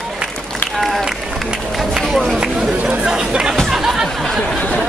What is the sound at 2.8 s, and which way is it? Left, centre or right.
Chatter, right.